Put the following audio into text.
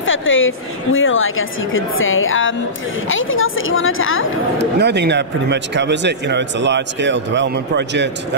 At the wheel, I guess you could say. Anything else that you wanted to add? No, I think that pretty much covers it. You know, it's a large-scale development project.